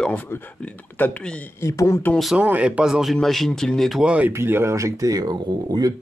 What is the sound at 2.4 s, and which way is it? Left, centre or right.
Speech, right.